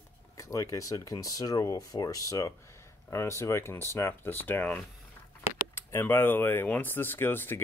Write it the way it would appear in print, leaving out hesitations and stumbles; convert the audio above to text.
Like I said, considerable force. So I'm going to see if I can snap this down. And by the way, once this goes together,